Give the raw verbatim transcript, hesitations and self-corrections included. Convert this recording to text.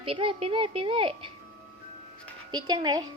ปิดเลยปิดเลยปิดเลย ปิดจังไหน